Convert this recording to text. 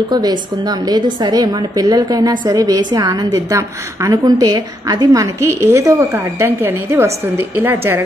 వేసుకుందాం, లేదు సరే మన పిల్లలకైనా సరే వేసి ఆనందిద్దాం అనుకుంటే అది మనకి ఏదో ఒక అడ్డంకి అనేది వస్తుంది. ఇలా.